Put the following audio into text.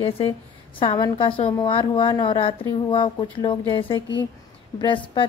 जैसे सावन का सोमवार हुआ, नवरात्रि हुआ, कुछ लोग जैसे कि बृहस्पति।